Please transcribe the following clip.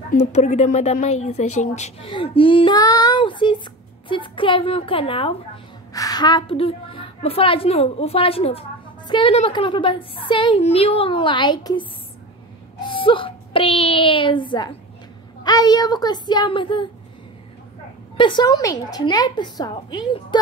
No programa da Maísa, gente. Não se inscreve no canal. Rápido. Vou falar de novo, vou falar de novo. Se inscreve no meu canal para 100 mil likes. Surpresa! Aí eu vou conhecer a Maísa pessoalmente, né, pessoal? Então.